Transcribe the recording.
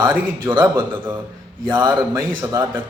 ಯಾರಿಗೆ ಜ್ವರ ಬಂದದ, ಯಾರ ಮೈ ಸದಾ.